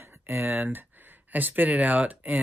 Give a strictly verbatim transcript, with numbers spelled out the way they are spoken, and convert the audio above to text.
And I spit it out, and